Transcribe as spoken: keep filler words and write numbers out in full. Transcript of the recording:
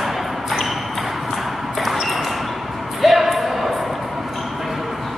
Yeah.